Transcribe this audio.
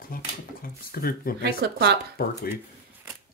Clop, clop, clop. It's gonna be Hi, Clip Clop. Sparkly.